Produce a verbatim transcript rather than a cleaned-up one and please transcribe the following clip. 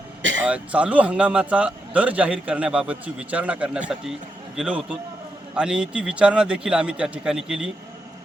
अ, चालू हंगामाचा दर जाहीर करण्याबाबतची विचारणा करण्यासाठी गेलो होतो आणि ती विचारणा देखील आम्ही त्या ठिकाणी केली.